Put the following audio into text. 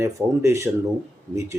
ఫౌండేషన్ను మీ.